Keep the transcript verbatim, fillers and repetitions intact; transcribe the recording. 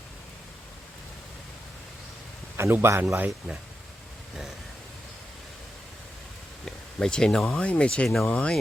อนุบาลไว้นะ ไม่ใช่น้อยไม่ใช่น้อย